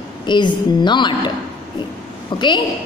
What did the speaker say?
Is not. Okay.